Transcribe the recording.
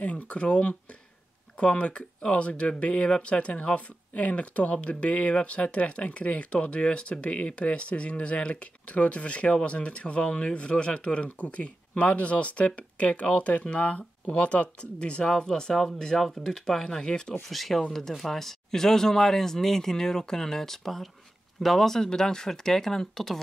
In Chrome kwam ik, als ik de BE-website ingaf, eindelijk toch op de BE-website terecht en kreeg ik toch de juiste BE-prijs te zien. Dus eigenlijk het grote verschil was in dit geval nu veroorzaakt door een cookie. Maar dus als tip, kijk altijd na wat diezelfde productpagina geeft op verschillende devices. Je zou zomaar eens €19 kunnen uitsparen. Dat was het, bedankt voor het kijken en tot de volgende.